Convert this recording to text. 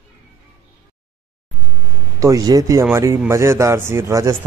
तो ये थी हमारी मज़ेदार सी राजस्थान।